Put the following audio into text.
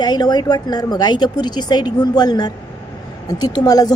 आईला वाईट वाटणार, मग आई त्या पुरीची साईड घेऊन बोलणार आणि ती तुम्हाला.